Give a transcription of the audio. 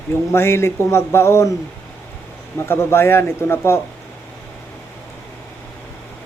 Yung mahilig po magbaon, mga kababayan, ito na po.